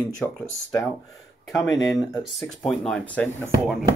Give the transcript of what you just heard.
Chocolate Stout, coming in at 6.9% in a 400